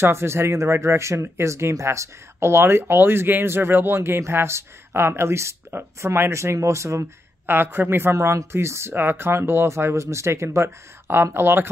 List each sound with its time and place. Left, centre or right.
0.0 s speech: right
7.4 s speech: right